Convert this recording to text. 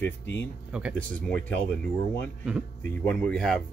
15. Okay. This is Moytel, the newer one. Mm-hmm. The one we have